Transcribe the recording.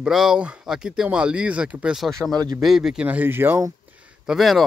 Brau. Aqui tem uma lisa que o pessoal chama ela de baby aqui na região. Tá vendo? Ó?